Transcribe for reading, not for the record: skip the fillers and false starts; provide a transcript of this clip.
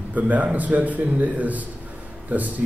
Bemerkenswert finde, ist, dass die